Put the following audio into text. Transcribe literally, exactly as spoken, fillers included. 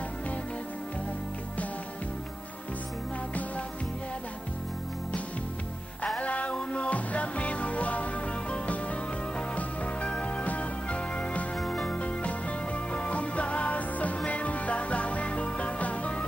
Menettää ketään. Sinä kyllä tiedät. Älä unohda minua. Kun taas on mentävä, mentävä.